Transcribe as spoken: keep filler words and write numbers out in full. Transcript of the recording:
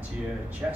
To your chest.